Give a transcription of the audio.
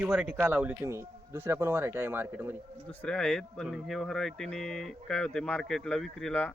ही variety का लावली तुम्ही? दुसऱ्या पण व्हरायटी आहे मार्केटमध्ये. दुसरे आहेत, पण हे व्हरायटीने काय होते, मार्केटला विक्रीला.